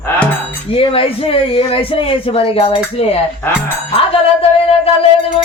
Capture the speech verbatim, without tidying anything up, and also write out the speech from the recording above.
ఏ వయసు ఏ వయసులో చేసే పని ఆ వయసులో ఆకలి అంతమైన కళ్ళు.